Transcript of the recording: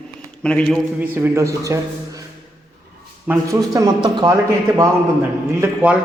మనకి UPVC Windows ఇచ్చారు. మనం చూస్తే మొత్తం క్వాలిటీ అయితే బాగుంటుందండి. ఇల్లు క్వాలిటీ.